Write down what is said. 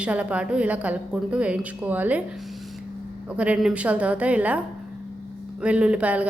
నిమిషాల పాటు ఇలా కలుపుకుంటూ వేయించుకోవాలి. ఒక 2 నిమిషాల తర్వాత ఇలా వెల్లుల్లిపాయలు.